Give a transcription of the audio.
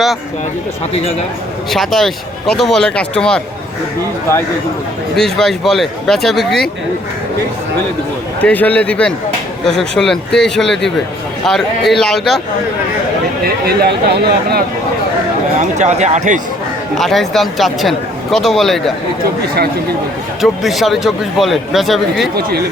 27,000। 27। কত বলে কাস্টমার? 20-22 এরকম বলছে। 20-22 বলে। বেচা বিক্রি? 23 হলে দিব। 23 হলে দিবেন। দর্শক শুনলেন, 23 হলে দিবে। আর এই লালটা? এই লালটা হলো আপনার, আমি চাচ্ছি 28। 28 দাম চাচ্ছেন। কত বলে এটা? 24, 24.5 বলতে। 24, 24.5 বলে। বেচা বিক্রি? 25 হলে।